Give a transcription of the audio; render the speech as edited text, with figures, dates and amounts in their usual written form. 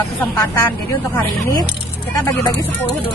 Kesempatan. Jadi untuk hari ini kita bagi-bagi 10 dulu.